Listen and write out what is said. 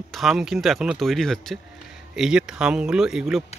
থাম কিন্তু এখনও তৈরি হচ্ছে। এই যে থামগুলো, এগুলো।